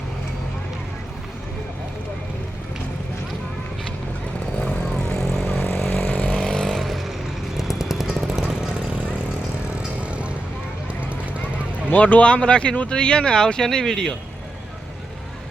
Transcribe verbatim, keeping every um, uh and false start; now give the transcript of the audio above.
મોઢું આમ રાખીને ઉતરી ગયા ને, આવશે નહીં વિડીયો.